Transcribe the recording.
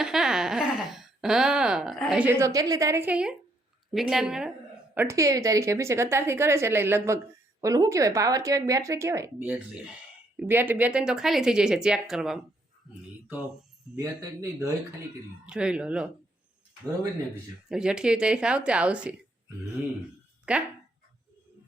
હા, હજી તો કેટલી તારીખે છે વિજ્ઞાન મેળા? 28 તારીખે. અભિષેક અત્યારથી કરે છે એટલે લગભગ ઓલું શું કહેવાય, પાવર કહેવાય, બેટરી કહેવાય? બેટરી. બેટરી બે ત્રણ તો ખાલી થઈ જાય છે ચેક કરવામાં. એ તો બે ત્રણ નહીં, દહીં ખાલી કરી. જોઈ લો લો. બરોબર ને અભિષેક? હજી 28 તારીખે આવતે આવશે. કા?